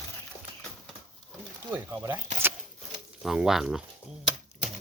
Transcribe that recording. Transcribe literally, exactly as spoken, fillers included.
ช่วยเขามาได้ ว่างๆเนาะ อืม